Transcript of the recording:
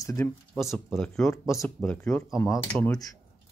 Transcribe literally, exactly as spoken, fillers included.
İstedim. Basıp bırakıyor, basıp bırakıyor ama sonuç.